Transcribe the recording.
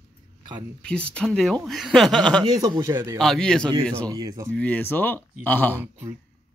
간 비슷한데요? 위에서 보셔야 돼요. 아, 위에서. 위에서. 위에서. 이쪽은 아하.